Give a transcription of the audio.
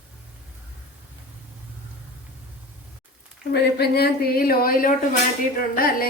ഇപ്പം ഞാൻ തീ ലോയിലോട്ട് മാറ്റിയിട്ടുണ്ട്.